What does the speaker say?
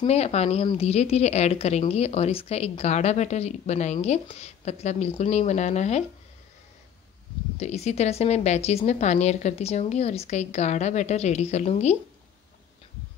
इसमें पानी हम धीरे धीरे ऐड करेंगे और इसका एक गाढ़ा बैटर बनाएंगे, पतला बिल्कुल नहीं बनाना है। तो इसी तरह से मैं बैचेस में पानी ऐड करती जाऊंगी और इसका एक गाढ़ा बैटर रेडी कर लूँगी।